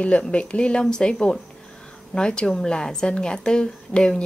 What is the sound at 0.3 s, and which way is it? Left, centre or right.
A woman's voice, left.